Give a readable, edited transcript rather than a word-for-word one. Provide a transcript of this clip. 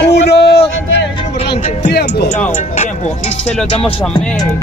1. Tiempo. Chao, tiempo. Y se lo damos a Meg.